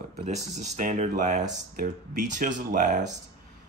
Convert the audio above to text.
But this is a standard last. They're Beach Hills last.